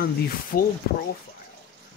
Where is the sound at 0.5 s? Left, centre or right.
Left.